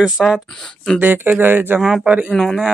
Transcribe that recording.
साथ देखे गए, जहां पर इन्होंने।